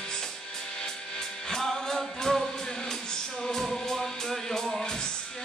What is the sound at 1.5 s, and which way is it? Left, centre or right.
Music, centre.